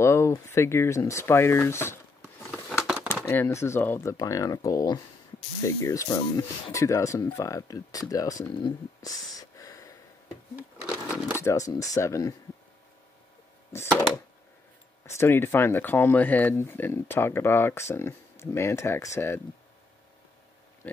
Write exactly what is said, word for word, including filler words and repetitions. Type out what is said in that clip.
Figures and spiders. And this is all the Bionicle figures from two thousand five to two thousand, two thousand seven. So I still need to find the Kalma head and Takadox and Mantax head.